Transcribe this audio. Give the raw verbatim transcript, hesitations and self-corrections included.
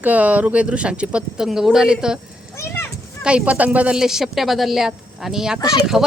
ऋग्वेद ऋषांची पतंग उडाले तर काही पतंग बदलले, शेपट्या बदलल्यात आणि आताशी हवा.